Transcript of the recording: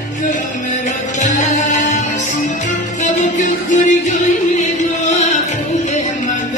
Κι όλο με ρωτάς από ποιο χωριό είμαι εγώ, αφού δεν μ'